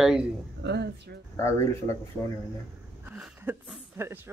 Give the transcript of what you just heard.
Crazy. That's really. I really feel like a floating right now. That is.